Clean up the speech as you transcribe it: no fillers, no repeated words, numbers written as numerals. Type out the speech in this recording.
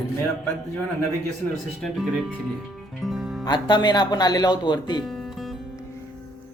मेरा पद जो है ना, navigation assistant grade 3 है. आता मेन आपण आलेलो आहोत वरती.